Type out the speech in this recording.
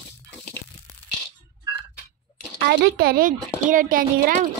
அடுத்தது 25 கிராம்.